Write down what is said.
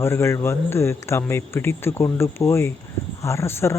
அவர்கள் வந்து தம்மைப் பிடித்துக் கொண்டு போய் அரசர்.